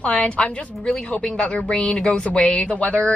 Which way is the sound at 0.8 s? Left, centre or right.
Left.